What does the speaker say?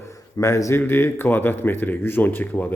mənzildir. Kvadrat metri 112 kvadrat.